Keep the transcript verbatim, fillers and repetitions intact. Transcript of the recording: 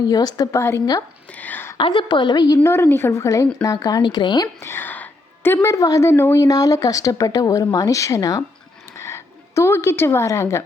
யோசித்து பாருங்க. அது போலவே இன்னொரு நிகழ்வுகளை நான் காணிக்கிறேன். திமிர்வாத நோயினால் கஷ்டப்பட்ட ஒரு மனுஷனை தூக்கிட்டு வராங்க.